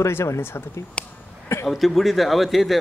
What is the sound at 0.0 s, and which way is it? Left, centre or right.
Speech, left.